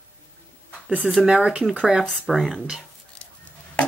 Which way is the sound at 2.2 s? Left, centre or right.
Centre.